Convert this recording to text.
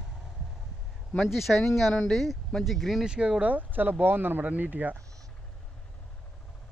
మంచి షైనింగ్ కానివ్వండి, మంచి గ్రీనిష్గా కూడా చాలా బాగుందన్నమాట నీట్గా.